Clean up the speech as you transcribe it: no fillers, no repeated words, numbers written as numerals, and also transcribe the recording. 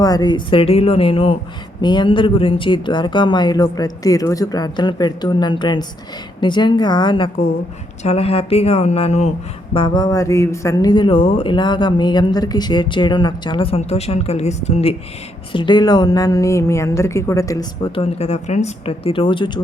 వారి షిరిడీలో నేను మీ అందరి గురించి ద్వారకామాయిలో ప్రతిరోజు ప్రార్థనలు పెడుతూ ఉన్నాను ఫ్రెండ్స్. నిజంగా నాకు చాలా హ్యాపీగా ఉన్నాను. బాబావారి సన్నిధిలో ఇలాగా మీ అందరికీ షేర్ చేయడం నాకు చాలా సంతోషాన్ని కలిగిస్తుంది. షిరిడీలో ఉన్నానని మీ అందరికీ కూడా తెలిసిపోతుంది కదా ఫ్రెండ్స్. ప్రతిరోజు.